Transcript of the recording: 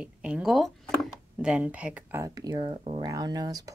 Angle. Then pick up your round nose.